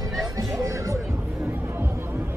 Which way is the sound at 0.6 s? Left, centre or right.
Right.